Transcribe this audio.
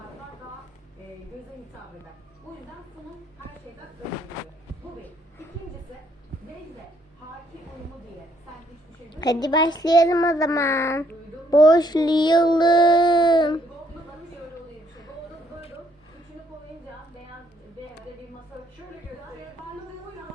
Daha göze hitap eder. Bu yüzden sunum her şeyden önemlidir. Bu bir. İkincisi, bejle haki uyumu diye sen hiçbir şey Hadi başlayalım o zaman. Başlayalım. Duydum. Duydum. Üçünü koyunca beyaz bir masa. Şöyle göstereyim.